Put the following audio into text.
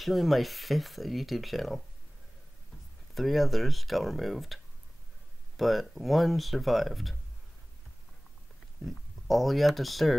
Actually my fifth YouTube channel. Three others got removed, but one survived. All you have to search.